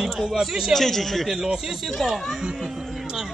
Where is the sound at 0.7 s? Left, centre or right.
Centre.